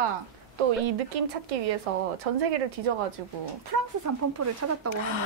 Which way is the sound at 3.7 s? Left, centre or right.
Right.